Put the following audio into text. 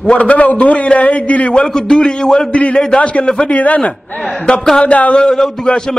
Wardadow duhur Ilaahay geli walku duuli iyo wal diliilay daashkan la fadhiidana dabka halgaado odow dugaasho.